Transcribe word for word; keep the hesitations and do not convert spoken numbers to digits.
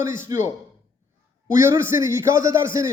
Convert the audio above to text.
istiyor. Uyarır seni, ikaz eder seni.